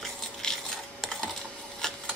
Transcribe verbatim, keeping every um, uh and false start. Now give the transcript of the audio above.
(no speech)